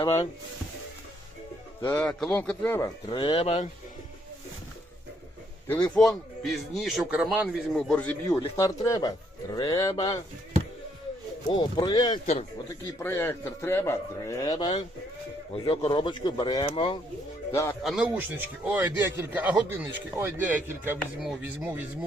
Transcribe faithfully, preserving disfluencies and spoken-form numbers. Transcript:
Так, колонка треба? Треба. Телефон пізніше в карман візьму, бо розіб'ю. Ліхтар треба? Треба. О, проєктор. Отакий проєктор треба? Треба. Ось о коробочку беремо. Так, а наушнички? Ой, декілька, а годиннички? Ой, декілька візьму, візьму, візьму.